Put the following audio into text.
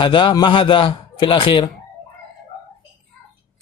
هذا ما هذا في الأخير؟